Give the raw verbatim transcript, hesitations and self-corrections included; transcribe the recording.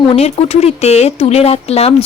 মনের কুঠুরিতে তুলে রাখলাম।